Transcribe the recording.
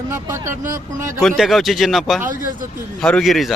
पकडणं पुन्हा. कोणत्या गावचे जिन्नापा? हारुगिरीचा.